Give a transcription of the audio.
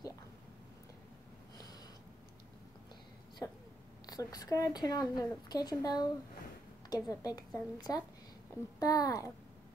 Yeah. So, subscribe, turn on the notification bell, give a big thumbs up, and bye.